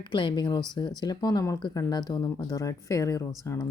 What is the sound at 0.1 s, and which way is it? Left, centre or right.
Speech, centre.